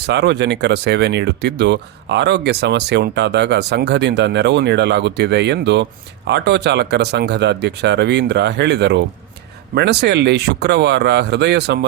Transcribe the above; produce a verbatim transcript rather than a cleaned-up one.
ಸಾರ್ವಜನಿಕರ ಸೇವೆ ನೀಡುತ್ತಿದ್ದು, ಆರೋಗ್ಯ ಸಮಸ್ಯೆ ಉಂಟಾದಾಗ ಸಂಘದಿಂದ ನೆರವು ನೀಡಲಾಗುತ್ತಿದೆ ಎಂದು ಆಟೋ ಚಾಲಕರ ಸಂಘದ ಅಧ್ಯಕ್ಷ ರವೀಂದ್ರ ಹೇಳಿದರು. ಮೆಣಸೆಯಲ್ಲಿ ಶುಕ್ರವಾರ ಹೃದಯ ಸಂಬಂಧಿ.